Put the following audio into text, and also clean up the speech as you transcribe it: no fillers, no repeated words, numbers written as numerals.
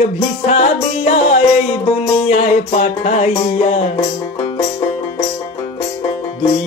Visa দিয়া এই দুনিয়ায় পাঠাইয়া। দুই।